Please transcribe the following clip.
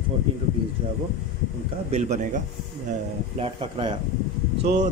14 rupees जो है वो उनका बिल बनेगा, फ्लैट का किराया। सो।